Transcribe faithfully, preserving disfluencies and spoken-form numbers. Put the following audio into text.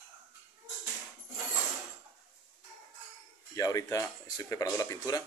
Ya ahorita estoy preparando la pintura.